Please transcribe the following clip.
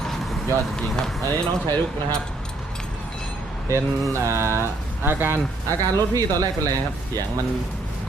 สุดยอดจริงๆครับ อันนี้น้องชายลุกนะครับ เป็น อาการรถพี่ตอนแรกเป็นอะไรครับ เสียงมัน